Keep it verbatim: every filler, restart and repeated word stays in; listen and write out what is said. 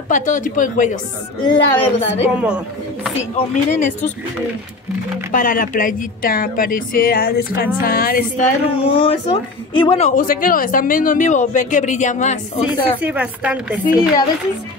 Para todo tipo de cuellos, la verdad, ¿eh? Cómodo. Sí, o miren estos para la playita, parece a descansar, está hermoso. Y bueno, usted que lo están viendo en vivo, ve que brilla más. O sea, Sí, sí, sí, bastante. Sí, a veces.